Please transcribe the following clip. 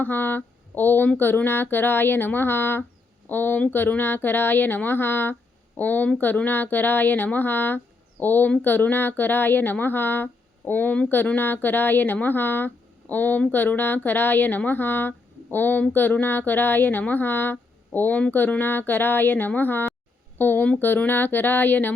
नमः. ओम करुणाकराय नमः. ओम करुणाकराय नमः. ओम करुणाकराय नमः. ओम करुणाकराय नमः. ओम करुणाकराय नमः. ओम करुणाकराय नमः. ओम करुणाकराय नमः. ओम करुणाकराय नमः. ओम करुणाकराय नमः. ओम करुणाकराय.